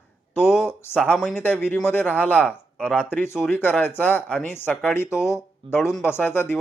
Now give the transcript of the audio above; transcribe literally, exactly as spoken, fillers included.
तो सहा महिने त्या विहिरीमध्ये राहिला, रात्री चोरी करायचा आणि सकाळी तो दडून बसायचा. दिवस.